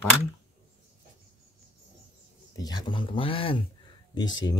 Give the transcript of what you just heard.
Lihat teman-teman, di sini.